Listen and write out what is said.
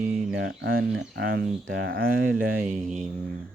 أنعمت عليهم.